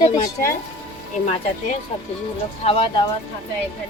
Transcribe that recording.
মাচা, এই মাচাতে সব কিছু হলো খাওয়া দাওয়া থাকা এখানে।